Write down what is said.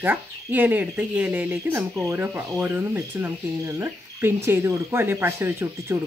ഈ ഇലയെടുത്ത് ഈ ഇലയിലേക്ക് നമുക്ക് ഓരോന്നും വെച്ച് നമുക്ക് ഇങ്ങനെ ഒന്ന് പിൻ ചെയ്ത് കൊടുക്കുക, അല്ലെങ്കിൽ പശ വെച്ച് ഒട്ടിച്ചു കൊടുക്കുക.